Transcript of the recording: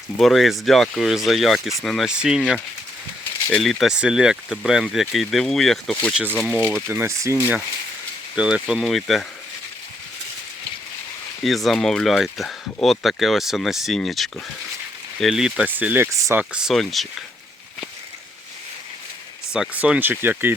Борис, дякую за якісне насіння. Еліта Селект, бренд, який дивує. Хто хоче замовити насіння, телефонуйте і замовляйте. От таке ось насіннячко. Еліта Селект Саксончик. Саксончик, який